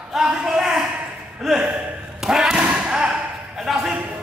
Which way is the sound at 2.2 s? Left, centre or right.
Centre.